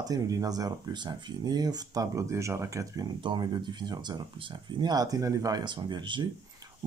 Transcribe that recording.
عطينو لينا 0 plus infini. في ال tableau déjà راه كاتبين ال domaine de définition 0 plus infini. عطينا les variations ديال g.